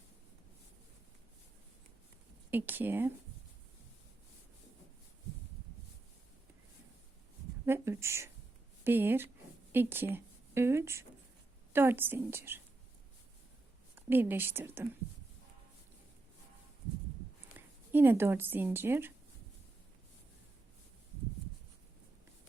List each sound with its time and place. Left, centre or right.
2.5 s a woman's voice: centre
7.6 s a woman's voice: centre
13.9 s speech: centre
17.6 s a sound: centre
17.9 s a woman's voice: centre